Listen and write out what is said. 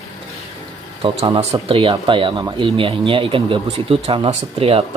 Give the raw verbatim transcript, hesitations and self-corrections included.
Atau Channa striata ya, nama ilmiahnya ikan gabus itu Channa striata.